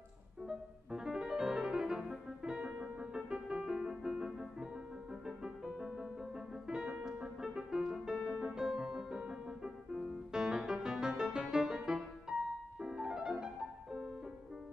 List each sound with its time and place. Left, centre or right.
0.5 s piano: centre
5.2 s music: centre